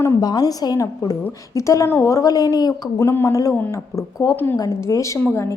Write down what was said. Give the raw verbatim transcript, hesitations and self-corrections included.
మనం బానిస అయినప్పుడు, ఇతరులను ఓర్వలేని ఒక గుణం మనలో ఉన్నప్పుడు, కోపం కానీ, ద్వేషము కానీ.